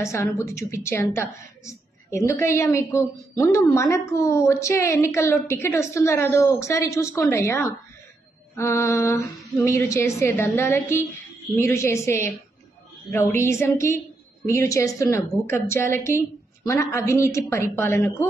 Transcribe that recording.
సానుభూతి చూపించేంత ఎందుకయ్యా మీకు? ముందు మనకు వచ్చే ఎన్నికల్లో టికెట్ వస్తుందా రాదో ఒకసారి చూసుకోండి అయ్యా. మీరు చేసే దందాలకి, మీరు చేసే రౌడీయిజంకి, మీరు చేస్తున్న భూ కబ్జాలకి, మన అవినీతి పరిపాలనకు.